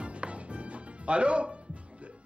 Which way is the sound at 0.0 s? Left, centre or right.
Right.